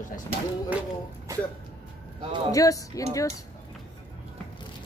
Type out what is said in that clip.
Yung ano ko, chef. Juice, yung juice.